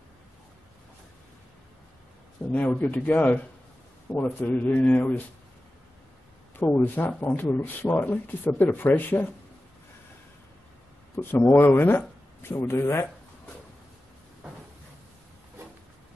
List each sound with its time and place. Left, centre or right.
2.5 s speech: left
6.7 s speech: left
11.1 s a man's voice: left